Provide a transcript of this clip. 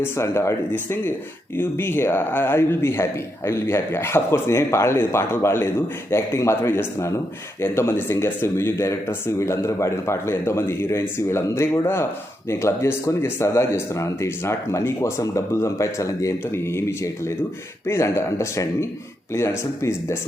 And this thing you be, I will be happy, I will be happy. Of course, నేనేం పాడలేదు, పాటలు పాడలేదు, acting మాత్రమే చేస్తున్నాను. ఎంతోమంది singers, music directors, వీళ్ళందరూ పాడిన పాటలు, ఎంతోమంది హీరోయిన్స్, వీళ్ళందరూ కూడా నేను క్లబ్ చేసుకొని జస్ట్ సరదాగా చేస్తున్నాను, అంతే. It's not money కోసం, డబ్బులు సంపాదించాలని ధ్యేయంతో నేను ఏమీ చేయట్లేదు. Please understand me, please understand, please bless.